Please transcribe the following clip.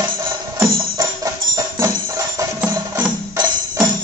(no speech)